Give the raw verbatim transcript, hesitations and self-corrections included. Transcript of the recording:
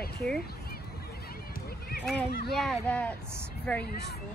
Right here. And yeah, that's very useful.